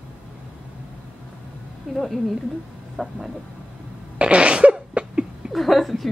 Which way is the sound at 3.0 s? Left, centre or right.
Centre.